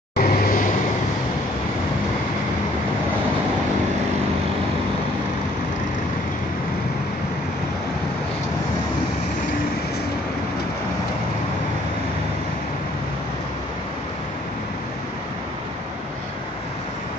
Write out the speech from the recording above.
(no speech)